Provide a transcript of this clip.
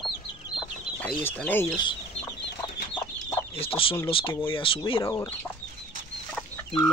Ahí están ellos. Estos son los que voy a subir ahora.